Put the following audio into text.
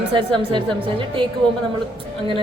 സംസാരിച്ച് സംസാരിച്ച് സംസാരിച്ച് ടേക്ക് പോകുമ്പോൾ നമ്മൾ അങ്ങനെ.